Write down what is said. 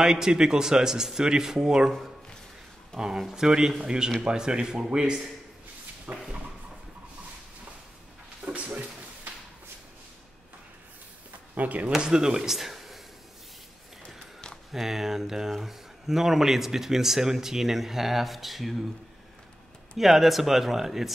My typical size is 34, 30. I usually buy 34 waist. Okay. That's right. Okay, let's do the waist. And normally it's between 17 and a half to, yeah, that's about right. It's